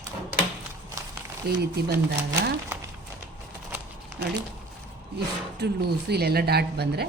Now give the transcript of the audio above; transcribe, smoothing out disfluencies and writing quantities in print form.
ಈ ರೀತಿ ಬಂದಾಗ ನೋಡಿ, ಇಷ್ಟು ಲೂಸು, ಇಲ್ಲೆಲ್ಲ ಡಾಟ್ ಬಂದರೆ.